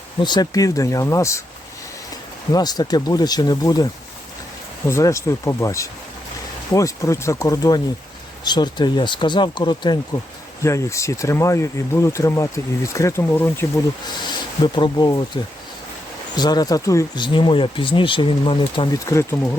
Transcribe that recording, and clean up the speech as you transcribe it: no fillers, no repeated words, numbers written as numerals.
Ну, це південь, а в нас таке буде чи не буде, ну, зрештою побачимо. Ось про закордонні сорти я сказав коротенько, я їх всі тримаю і буду тримати, і в відкритому ґрунті буду випробовувати. За рататуй зніму я пізніше, він в мене там в відкритому ґрунті.